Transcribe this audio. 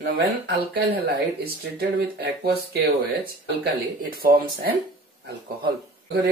Now when alkyl halide is treated with aqueous KOH alkali, it forms an alcohol.